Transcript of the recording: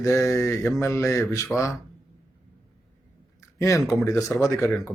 MLA ವಿಶ್ವ? ಏನು ಅನ್ಕೊಂಬಿಟ್ಟಿದೆ? ಸರ್ವಾಧಿಕಾರಿ.